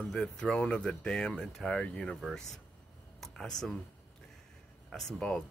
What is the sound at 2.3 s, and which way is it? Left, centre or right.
Speech, centre.